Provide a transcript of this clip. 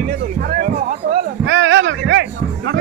ए लड़के, ए।